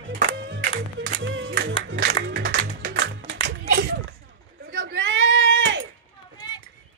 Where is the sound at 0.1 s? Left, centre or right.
Right.